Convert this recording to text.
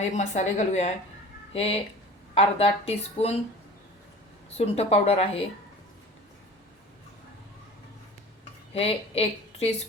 हे मसाले घालूया. हे अर्धा टीस्पून सुंठ पावडर आहे. हे 1 टीस्पून.